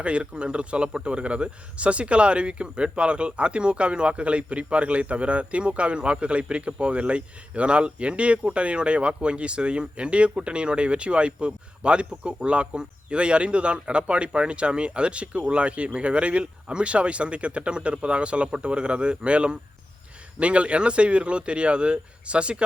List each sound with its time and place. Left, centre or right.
0.0 s a man's voice: right